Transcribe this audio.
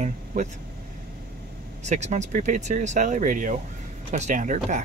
With 6 months prepaid Sirius Satellite Radio, a standard package.